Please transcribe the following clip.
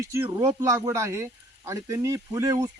ची रोप लागवड आहे आणि त्यांनी फुले ऊस.